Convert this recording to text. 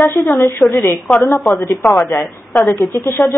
জনের শরীরে corona positive পাওয়া যায়। তাদেরকে চিকিৎসার।